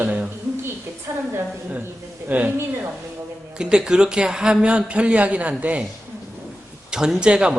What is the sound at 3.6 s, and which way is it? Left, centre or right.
A woman's voice, centre.